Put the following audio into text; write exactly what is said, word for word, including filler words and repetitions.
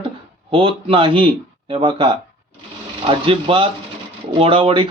होत नाही. हे बघा, अजिबात ओढाओढी.